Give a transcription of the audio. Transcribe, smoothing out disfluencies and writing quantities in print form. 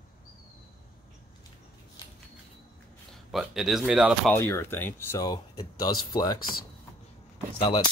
But it is made out of polyurethane, so it does flex. It's not like